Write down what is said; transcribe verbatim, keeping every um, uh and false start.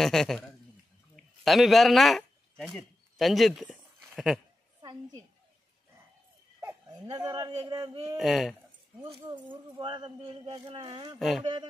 தம்பி பேர் என்ன? சஞ்சித். சஞ்சித். சஞ்சித். என்ன சொல்றான்னு கேட்குறேன் தம்பி. ஊருக்கு ஊருக்கு போற தம்பின்னு கேட்கணும். போக முடியாது.